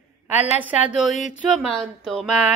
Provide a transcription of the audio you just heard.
Ha lasciato il suo manto, ma.